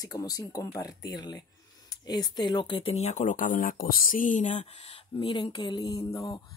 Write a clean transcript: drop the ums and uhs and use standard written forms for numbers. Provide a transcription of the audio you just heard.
Así como sin compartirle lo que tenía colocado en la cocina. Miren qué lindo.